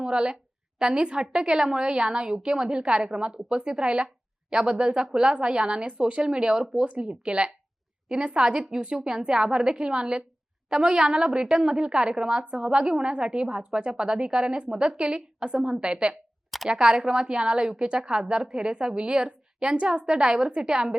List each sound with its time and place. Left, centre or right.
0.0 s a woman's voice: centre